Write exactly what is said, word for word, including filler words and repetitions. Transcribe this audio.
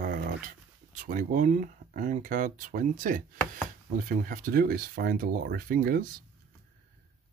Card twenty-one and card twenty. Only thing we have to do is find the lottery fingers.